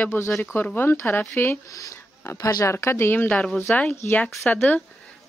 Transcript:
Бозори Корвон, тарафи Пожарка, дуюм дарвоза, 100.